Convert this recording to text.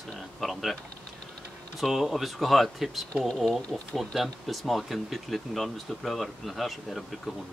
Hverandre. Så, og hvis du skal ha et tips på å få dempe smaken bitte liten grann hvis du prøver den her, så er det å bruke honning.